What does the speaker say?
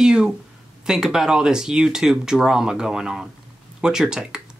You think about all this YouTube drama going on? What's your take?